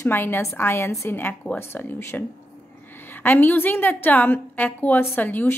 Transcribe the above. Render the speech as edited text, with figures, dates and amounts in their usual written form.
Minus ions in aqueous solution. I'm using the term aqueous solution.